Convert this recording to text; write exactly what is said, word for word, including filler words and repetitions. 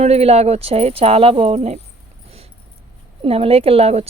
లాగా వచ్చాయి, చాలా బాగున్నాయి, నెమలేకల్లాగా వచ్చాయి.